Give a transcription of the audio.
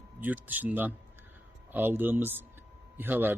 Yurt dışından aldığımız İHA'lar.